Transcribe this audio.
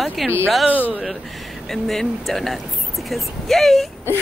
Fucking road. And then donuts, because yay!